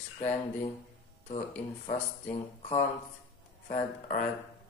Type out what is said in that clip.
Scrambling to investing Confederate.